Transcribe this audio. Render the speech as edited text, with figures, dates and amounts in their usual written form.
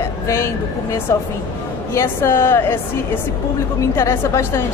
Vem do começo ao fim. E esse público me interessa bastante.